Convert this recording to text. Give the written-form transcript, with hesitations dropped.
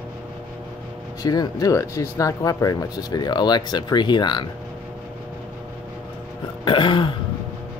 She didn't do it. She's not cooperating much this video. Alexa, preheat on.